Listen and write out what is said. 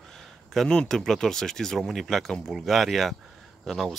Că nu întâmplător, să știți, românii pleacă în Bulgaria, în